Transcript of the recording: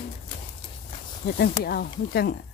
เฮ็ดจั่งซี้เอา มันจั่ง